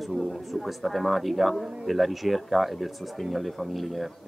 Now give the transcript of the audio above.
Su questa tematica della ricerca e del sostegno alle famiglie.